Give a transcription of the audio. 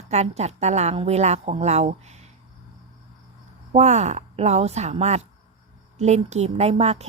การจัดตารางเวลาของเรา ว่าเราสามารถ เล่นเกมได้มากแค่